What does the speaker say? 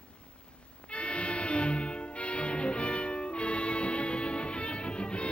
(no speech)